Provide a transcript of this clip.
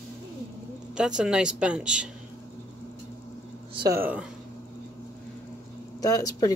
That's a nice bench. So that's pretty